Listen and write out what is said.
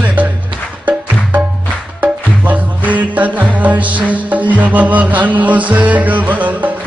وخت دې ته راشه یو افغان وزېږوه.